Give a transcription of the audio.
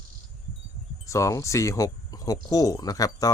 2 4 6 6 คู่นะครับ